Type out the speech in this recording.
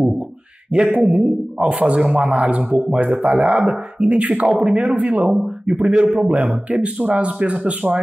Lucro. E é comum, ao fazer uma análise um pouco mais detalhada, identificar o primeiro vilão e o primeiro problema, que é misturar as despesas pessoais.